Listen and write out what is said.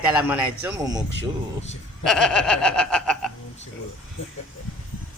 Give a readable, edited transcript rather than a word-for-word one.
त्याला म्हणायचं मुमुक्षू.